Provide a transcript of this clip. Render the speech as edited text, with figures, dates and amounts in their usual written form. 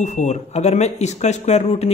4। अगर मैं इसका स्क्वायर रूट।